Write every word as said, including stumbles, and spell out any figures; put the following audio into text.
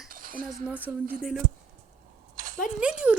En azından sonuncu değilim. Ben ne diyorum?